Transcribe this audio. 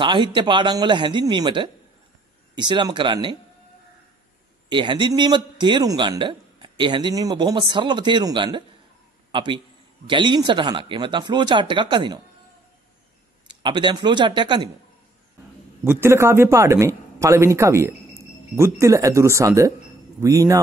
සාහිත්‍ය පාඩම් වල හැඳින්වීමට ඉස්සෙල්ලාම කරන්නේ ඒ හැඳින්වීම තේරුම් ගන්න, ඒ හැඳින්වීම බොහොම සරලව තේරුම් ගන්න අපි ගැලීම් සටහනක් එහෙම නැත්නම් ෆ්ලෝ චාට් එකක් අඳිනවා. අපි දැන් ෆ්ලෝ චාට් එකක් අඳිමු. ගුත්තිල කාව්‍ය පාඩමේ පළවෙනි කවිය. ගුත්තිල ඇදුරු සඳ වීණා.